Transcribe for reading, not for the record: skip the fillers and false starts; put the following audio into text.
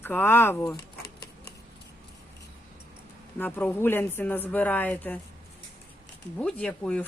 Каву. На прогулянці назбираєте будь-якої.